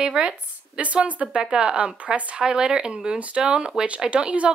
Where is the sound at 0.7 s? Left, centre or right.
Right.